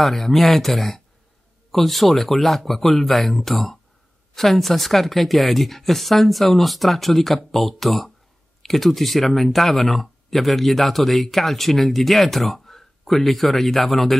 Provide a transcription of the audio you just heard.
A mietere, col sole, con l'acqua, col vento, senza scarpe ai piedi e senza uno straccio di cappotto, che tutti si rammentavano di avergli dato dei calci nel di dietro, quelli che ora gli davano del.